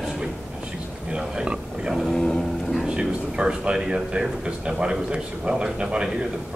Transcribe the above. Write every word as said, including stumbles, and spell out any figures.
Sweet. And she's, you know, hey, what are y'all doing? She was the first lady up there because nobody was there. She said, well, there's nobody here. The